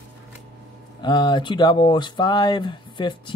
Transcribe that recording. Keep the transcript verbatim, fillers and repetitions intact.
Uh, two doubles, five, fifteen.